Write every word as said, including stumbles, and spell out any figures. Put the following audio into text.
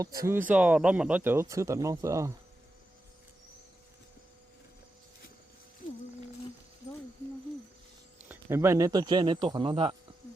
Thứ do đó mà đó chỗ thứ tận nó sợ. Em bây nay tôi chơi này tôi khả năng thạ.